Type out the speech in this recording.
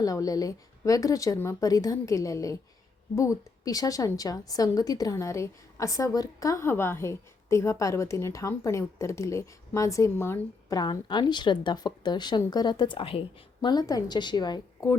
लावलेले, व्याघ्रचर्म परिधान केलेले, भूत पिशाचांच्या संगतीत राहणारे असा वर का हवा आहे? तेव्हा पार्वतीने ठामपणे उत्तर दिले, माझे मन, प्राण आणि श्रद्धा फक्त शंकरातच आहे. मला त्यांच्याशिवाय.